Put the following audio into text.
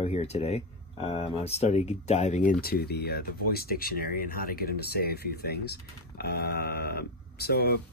Here today. I've started diving into the voice dictionary and how to get him to say a few things. So.